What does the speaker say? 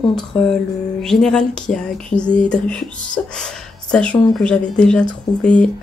Contre le général qui a accusé Dreyfus, sachant que j'avais déjà trouvé